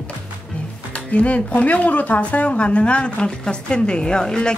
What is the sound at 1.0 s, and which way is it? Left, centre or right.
Speech, left.